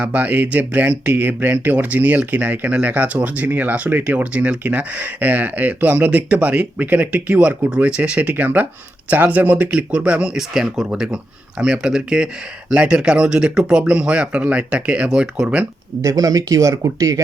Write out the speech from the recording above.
বা এই যে ব্র্যান্ডটি, এই ব্র্যান্ডটি অরিজিনাল কিনা, এখানে লেখা আছে অরিজিনাল, আসলে এটি অরিজিনাল কিনা তো আমরা দেখতে পারি। এখানে একটি কিউআর কোড রয়েছে, সেটিকে আমরা চার্জের মধ্যে ক্লিক করব এবং স্ক্যান করব। দেখুন, আমি আপনাদেরকে লাইটের কারণে যদি একটু প্রবলেম হয় আপনারা লাইটটাকে অ্যাভয়েড করবেন। দেখুন, আমি কিউআর কোডটি এখানে